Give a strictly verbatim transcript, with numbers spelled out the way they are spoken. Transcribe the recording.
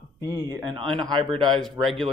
be an unhybridized regular.